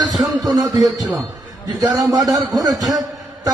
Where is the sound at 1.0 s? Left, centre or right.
Right.